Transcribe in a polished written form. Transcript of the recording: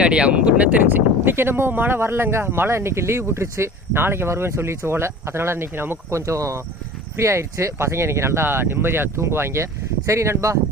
அடி அம்புட்டு தெரிஞ்சு. இன்றைக்கி என்னமோ மழை வரலங்க. மழை இன்றைக்கி லீவ் விட்டுருச்சு. நாளைக்கு வருவேன்னு சொல்லிச்சு போல. அதனால் இன்றைக்கி நமக்கு கொஞ்சம் ஃப்ரீ ஆயிடுச்சு. பசங்க இன்றைக்கி நல்லா நிம்மதியாக தூங்குவாங்க. சரி நண்பா.